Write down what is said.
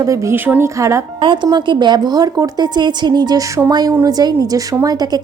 ভীষণই খারাপ। তারা তোমাকে ব্যবহার করতে চেয়েছে নিজের সময় অনুযায়ী, নিজের সময়টাকে।